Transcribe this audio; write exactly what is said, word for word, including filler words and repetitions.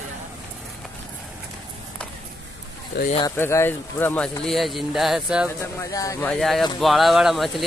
तो यहाँ पे गाइस पूरा मछली है, जिंदा है सब, मजा आ गया, बड़ा बड़ा मछली।